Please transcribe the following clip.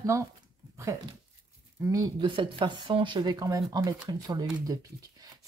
Maintenant, mis de cette façon, je vais quand même en mettre une sur le 8 de pique.